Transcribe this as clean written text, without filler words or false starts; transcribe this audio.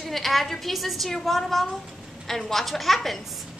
You're going to add your pieces to your water bottle and watch what happens.